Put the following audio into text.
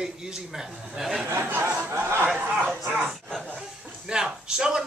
Easy math. Now, someone